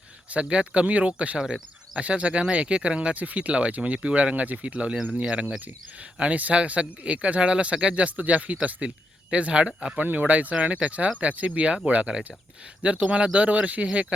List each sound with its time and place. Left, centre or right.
0.4 s speech: right
1.4 s speech: centre
2.0 s speech: right
10.0 s speech: right